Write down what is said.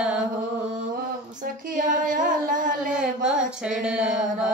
हो। सखिया लाले बछड़ा।